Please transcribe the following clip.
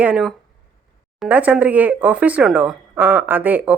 അനു. എന്താ ചന്ദ്രികെ, ഓഫീസിലുണ്ടോ? ആ അതെ.